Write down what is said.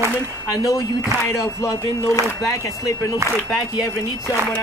I know you tired of loving, no love back. I slip and no slip back. You ever need someone?